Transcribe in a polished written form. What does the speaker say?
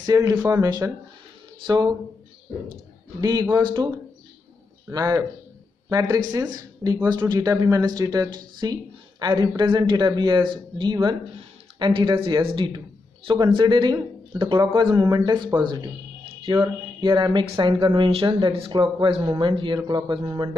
Axial deformation. So D equals to my matrix is D equals to theta B minus theta C. I represent theta B as D1 and theta C as D2. So considering the clockwise moment as positive, here I make sign convention, that is clockwise moment, here clockwise moment.